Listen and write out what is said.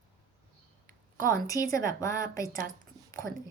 ก่อนที่จะแบบว่าไปจัดคนอื่น